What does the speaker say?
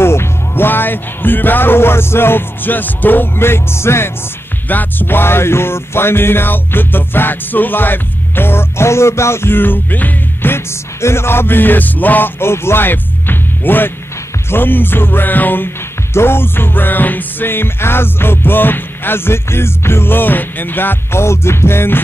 Why we battle ourselves just don't make sense. That's why you're finding out that the facts of life are all about you. Me? It's an obvious law of life. What comes around goes around, same as above as it is below, and that all depends.